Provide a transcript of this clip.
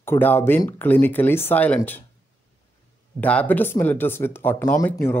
Could have been clinically silent. Diabetes mellitus with autonomic neuropathy.